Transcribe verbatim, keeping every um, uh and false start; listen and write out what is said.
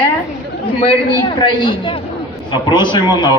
В мирній країні. Запрошуємо на.